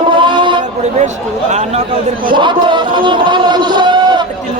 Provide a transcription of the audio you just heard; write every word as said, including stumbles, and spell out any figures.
খেলার পরিবেশ আর নকআউটের পর। প্রত্যেকটি।